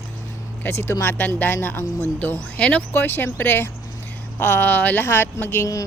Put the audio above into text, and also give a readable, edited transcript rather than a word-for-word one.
Kasi tumatanda na ang mundo. And of course, syempre, lahat maging